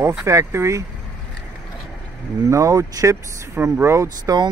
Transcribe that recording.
All factory, no chips from roadstone.